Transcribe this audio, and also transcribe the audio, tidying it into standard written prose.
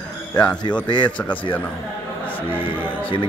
Yan, si OTH saka si ano, si sino.